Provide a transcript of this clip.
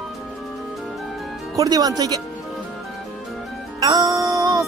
これでワンチャンいけ。あー。